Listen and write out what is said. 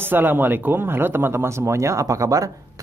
Assalamualaikum, halo teman-teman semuanya, apa kabar?